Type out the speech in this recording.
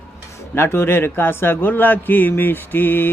নাটোরের কাঁচা গোল্লা কি মিষ্টি।